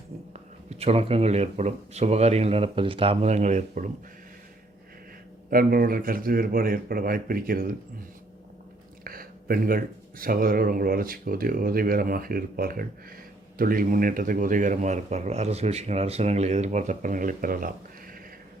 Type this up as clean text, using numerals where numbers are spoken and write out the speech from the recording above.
சுணக்கங்கள் ஏற்படும். சுபகாரியங்கள் நடப்பதில் தாமதங்கள் ஏற்படும். நண்பர்களுடன் கருத்து வேறுபாடு ஏற்பட வாய்ப்பிருக்கிறது. பெண்கள் சகோதரர்கள் உங்கள் வளர்ச்சிக்கு உதவிகரமாக இருப்பார்கள். தொழில் முன்னேற்றத்துக்கு உதவிகரமாக இருப்பார்கள். அரசு விஷயங்கள், அரசாங்கங்களை எதிர்பார்த்த பலன்களை பெறலாம்.